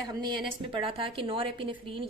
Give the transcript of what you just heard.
हमने एनएस में पढ़ा था कि नॉरएपिनेफ्रीन।